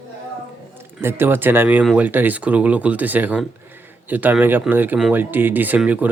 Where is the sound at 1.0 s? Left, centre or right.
Centre.